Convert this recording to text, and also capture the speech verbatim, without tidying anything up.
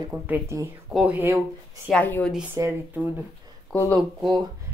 Competir. Correu, se arriou de sela e tudo. Colocou.